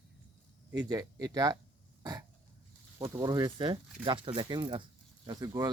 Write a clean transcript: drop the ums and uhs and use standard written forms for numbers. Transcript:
এই যে এটা কত বড় হয়েছে গাছটা দেখেন, গাছের গোড়া।